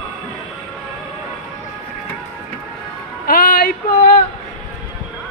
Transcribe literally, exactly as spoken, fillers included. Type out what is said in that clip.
Hi po!